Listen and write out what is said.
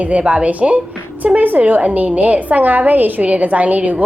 စေပါပဲရှင်။ချစ်မိတ်ဆွေတို့အနေနဲ့15ပဲရေရွှေတဲ့ဒီဇိုင်းလေးတွေကို